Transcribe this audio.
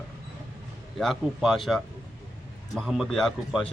Yakub Pasha, Mohammed Yakub Pasha.